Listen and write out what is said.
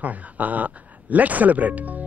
Let's celebrate.